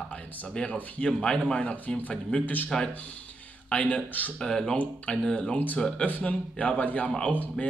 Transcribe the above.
1. Da wäre hier meiner Meinung nach auf jeden Fall die Möglichkeit, eine Long zu eröffnen, ja, weil hier haben wir auch mehr.